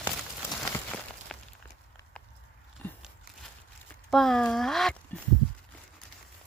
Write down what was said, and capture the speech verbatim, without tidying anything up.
ปาด